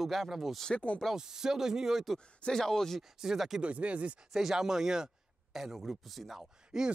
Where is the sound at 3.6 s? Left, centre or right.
Right.